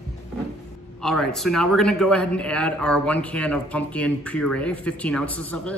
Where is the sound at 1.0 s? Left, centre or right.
Centre.